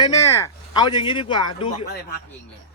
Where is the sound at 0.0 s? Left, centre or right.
Centre.